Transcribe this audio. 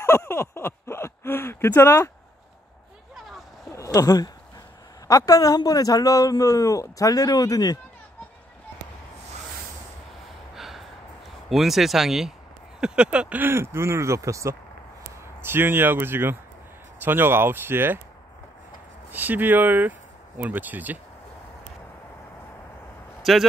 괜찮아? 아까는 한 번에 잘 나오면 잘 내려오더니 온 세상이 눈으로 덮였어. 지은이하고 지금 저녁 9시에 12월 오늘 며칠이지? 짜잔!